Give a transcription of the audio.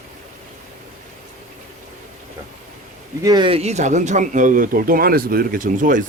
자, 이게 이 작은 돌돔 안에서도 이렇게 정소가.